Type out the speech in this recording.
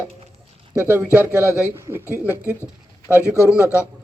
त्याचा विचार केला जाईल. नक्कीच काळजी करू नका.